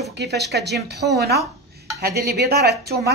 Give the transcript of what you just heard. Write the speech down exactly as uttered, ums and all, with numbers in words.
شوفوا كيفاش كتجي مطحونه. هذه اللي بيضة راه الثومه.